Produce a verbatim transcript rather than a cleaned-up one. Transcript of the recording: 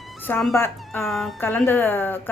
சாம்பார் கலந்த.